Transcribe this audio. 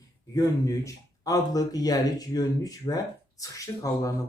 Yönlük, adlıq, yiyəlik, yönlük və çıxışlıq hallarına.